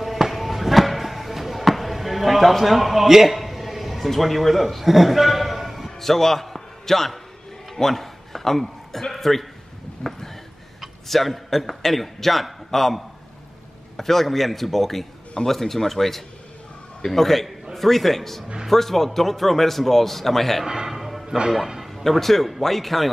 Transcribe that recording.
Tank tops now? Yeah. Since when do you wear those? So, John, 1, 3, 7. Anyway, John, I feel like I'm getting too bulky. I'm lifting too much weight. Okay, 3 things. First of all, don't throw medicine balls at my head. Number 1. Number 2, why are you counting?